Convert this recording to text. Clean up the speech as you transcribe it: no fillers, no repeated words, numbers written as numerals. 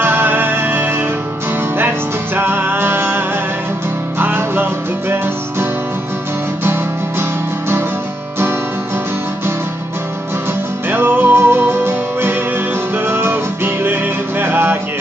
That's the time I love the best. Mellow is the feeling that I get.